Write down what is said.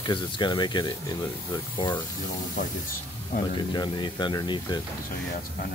Because it's going to make it look more. It'll look like it's underneath. Like it's underneath it. So yeah, it's